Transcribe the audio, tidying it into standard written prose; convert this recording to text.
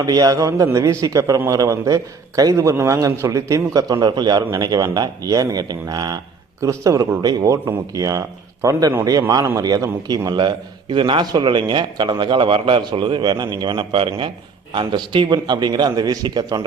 உடனடியாக வந்து அந்த விசிக பிரமுகரை வந்து கைது பண்ணுவாங்கன்னு சொல்லி திமுக தொண்டர்கள் யாரும் நினைக்க வேண்டாம். ஏன்னு கேட்டிங்கன்னா, கிறிஸ்தவர்களுடைய ஓட்டு முக்கியம், தொண்டனுடைய மான மரியாதை முக்கியமல்ல. இது நான் சொல்லலைங்க, கடந்த கால வரலாறு சொல்லுது. வேணால் நீங்கள் வேணால் பாருங்கள். அந்த ஸ்டீபன் அப்படிங்கிற அந்த விசிக தொண்டர்.